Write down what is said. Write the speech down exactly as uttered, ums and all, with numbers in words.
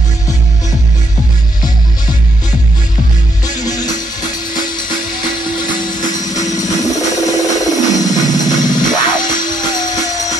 (no speech)